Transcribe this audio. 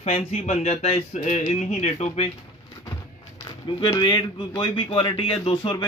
Fancy बन जाता है इन्हीं रेटों पे, क्योंकि रेट कोई भी क्वालिटी है 200 रुपये।